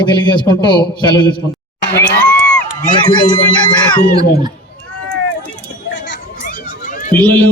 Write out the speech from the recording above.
తెలియజేసుకుంటూ సెలవు తీసుకుంటాం. ఆడపిల్లలు కానీ మగపిల్లలు కానీ పిల్లలు.